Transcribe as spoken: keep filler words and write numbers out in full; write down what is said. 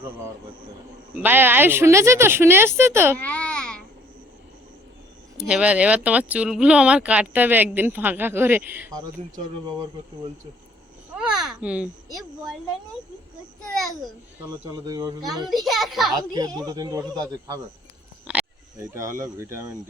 ব্যবহার করতে হয়। ভাই আয়ুষ শুনেছে তো, শুনে এসছে তো। হ্যাঁ। এবার এবার তোমার চুলগুলো আমার কাটতে হবে একদিন ফাঁকা করে। সারাদিন চশমা ব্যবহার করতে বলছে। ওমা, হুম। এ বলটা নিয়ে কি করতে লাগো? চলো চলো দেখি ওষুধ। কামড়িয়ে কামড়িয়ে। ভাত খেয়ে দুটো তিনটে ওষুধ আছে, খাবে। এইটা হলো ভিটামিন।